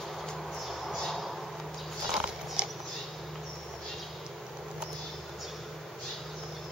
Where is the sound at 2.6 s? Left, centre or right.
Right.